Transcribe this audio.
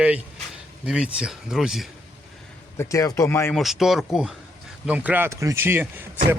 Дивіться, друзі. Таке авто, маємо шторку, домкрат, ключі, все.